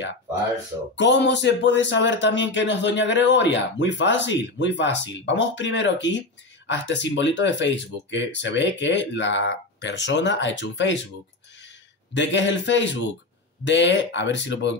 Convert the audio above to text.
Falso. ¿Cómo se puede saber también que no es Doña Gregoria? Muy fácil, muy fácil. Vamos primero aquí a este simbolito de Facebook, que se ve que la persona ha hecho un Facebook. ¿De qué es el Facebook? De, a ver si lo puedo